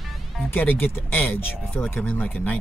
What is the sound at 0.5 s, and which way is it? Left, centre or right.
Speech, left.